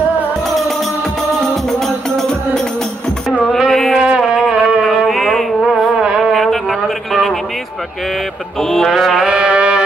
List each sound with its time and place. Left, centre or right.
0.4 s music: centre
3.4 s a sound: centre
4.3 s music: centre
4.8 s music: centre
6.0 s music: centre
6.3 s a sound: centre
8.1 s mantra: centre
9.2 s music: centre